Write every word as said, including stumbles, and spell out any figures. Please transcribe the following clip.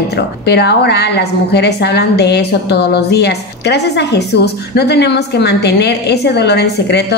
Pero ahora las mujeres hablan de eso todos los días. Gracias a Jesús no tenemos que mantener ese dolor en secreto.